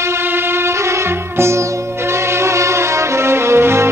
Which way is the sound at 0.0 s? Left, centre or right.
Right.